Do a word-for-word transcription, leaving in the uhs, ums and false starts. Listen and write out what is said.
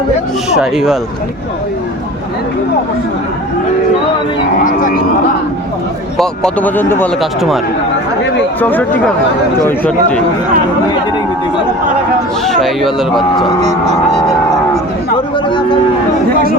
শাহিওয়াল। ক- কত পর্যন্ত বলে কাস্টমার? চৌষট্টি। চৌষট্টি। শাহিওয়ালের বাচ্চা।